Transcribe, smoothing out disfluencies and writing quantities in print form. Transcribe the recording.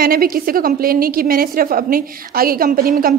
मैंने भी किसी को कंप्लेन नहीं की, मैंने सिर्फ अपनी आगे कंपनी में।